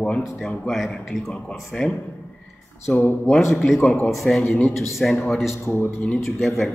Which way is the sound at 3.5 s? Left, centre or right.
Centre.